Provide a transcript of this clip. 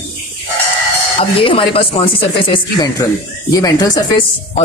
अब ये हमारे पास कौन सी सरफेस है इसकी, वेंट्रल, ये वेंट्रल सरफेस और।